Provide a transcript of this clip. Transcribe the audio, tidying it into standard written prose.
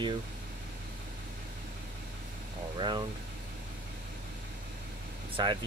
View, all around, side view.